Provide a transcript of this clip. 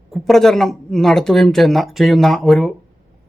കുപ്രചരണം നടത്തുകയും ചെയ്യുന്ന ഒരു